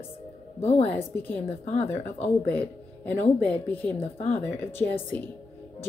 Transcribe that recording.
Boaz became the father of Obed, and Obed became the father of Jesse.